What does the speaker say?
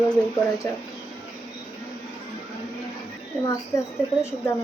বের করা যাক। আস্তে আস্তে করে সব দানা।